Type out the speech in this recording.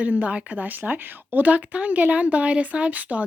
Arkadaşlar odaktan gelen dairesel bir su dalgası.